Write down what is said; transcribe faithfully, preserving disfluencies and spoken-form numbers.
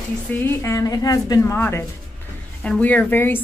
T C, and it has been modded. And we are very